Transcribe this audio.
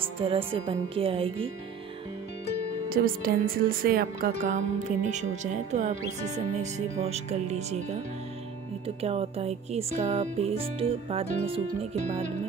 इस तरह से बन के आएगी। जब स्टेंसिल से आपका काम फिनिश हो जाए तो आप उसी समय इसे वॉश कर लीजिएगा, नहीं तो क्या होता है कि इसका पेस्ट बाद में सूखने के बाद में।